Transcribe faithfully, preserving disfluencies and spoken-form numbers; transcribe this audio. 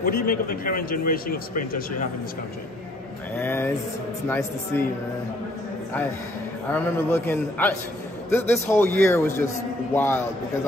What do you make of the current generation of sprinters you have in this country? Man, it's, it's nice to see, man. I I remember looking, I this, this whole year was just wild because